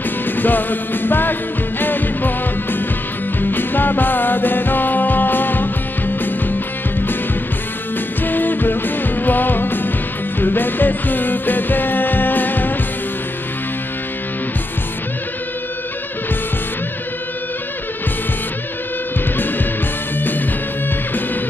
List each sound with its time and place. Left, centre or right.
0.4 s music: left
8.2 s music: left